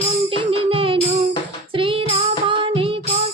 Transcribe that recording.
ఉంటిని నేను. శ్రీరామ నీ.